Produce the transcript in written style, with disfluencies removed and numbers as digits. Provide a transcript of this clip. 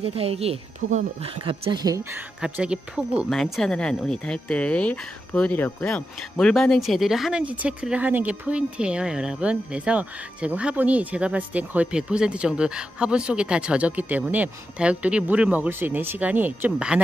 이제 다육이 폭우 갑자기 폭우 만찬을 한 우리 다육들 보여드렸고요. 물 반응 제대로 하는지 체크를 하는 게 포인트예요, 여러분. 그래서 지금 화분이 제가 봤을 땐 거의 100% 정도 화분 속에 다 젖었기 때문에 다육들이 물을 먹을 수 있는 시간이 좀 많아.